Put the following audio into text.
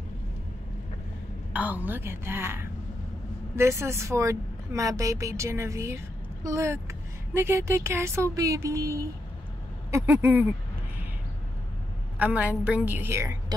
Oh, look at that. This is for my baby Genevieve. Look. Look at the castle, baby. I'm gonna bring you here.